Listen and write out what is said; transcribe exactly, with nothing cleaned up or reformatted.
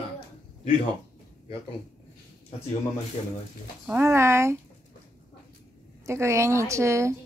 绿头，不要动，它自己会慢慢掉，没关系。我来，这个给你吃。